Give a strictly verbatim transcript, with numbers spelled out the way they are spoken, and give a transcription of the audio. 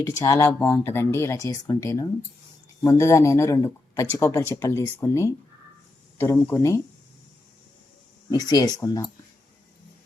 ఇటు చాలా బాగుంటుందండి ఇలా చేసుకుంటేను. ముందుగా నేను రెండు పచ్చి కొబ్బరి చిప్పలు తీసుకుని తురుముకుని మిక్సీ చేసుకుందాం.